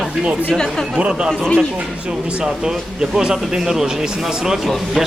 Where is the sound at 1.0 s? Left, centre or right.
Right.